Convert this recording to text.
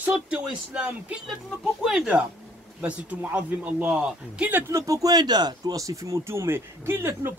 Sote Waislamu kila tunapokwenda basi tumuadhim Allah, kila tunapokwenda tuwasifu Mtume, kila tunapo.